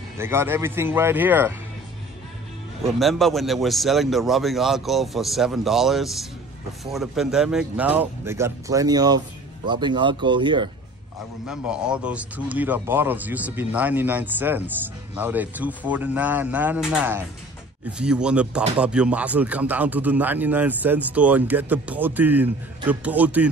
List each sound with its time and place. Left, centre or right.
0.2 s speech: centre
2.8 s speech: centre
11.4 s speech: centre